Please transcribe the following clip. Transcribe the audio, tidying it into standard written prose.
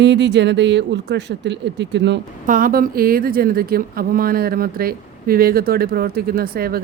നീതി ജനതയെ ഉത്കർഷത്തിൽ എത്തിക്കുന്നു. പാപം ഏത് ജനതയ്ക്കും അപമാനകരമത്രേ. വിവേകത്തോടെ പ്രവർത്തിക്കുന്ന സേവകൻ.